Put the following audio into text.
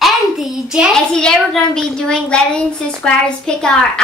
And DJ. And today we're going to be doing letting subscribers pick our